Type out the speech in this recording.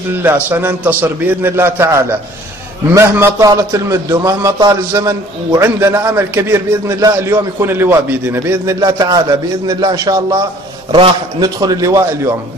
الله سننتصر بإذن الله تعالى مهما طالت المدة ومهما طال الزمن، وعندنا أمل كبير بإذن الله اليوم يكون اللواء بيدنا بإذن الله تعالى. بإذن الله إن شاء الله راح ندخل اللواء اليوم.